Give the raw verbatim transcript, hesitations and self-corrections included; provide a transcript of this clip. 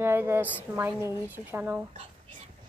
Know this, my new YouTube channel.